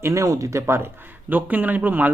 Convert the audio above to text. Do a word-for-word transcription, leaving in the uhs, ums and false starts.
এনেও দিতে পারে। দক্ষিণ দিনাজপুর, মালদা।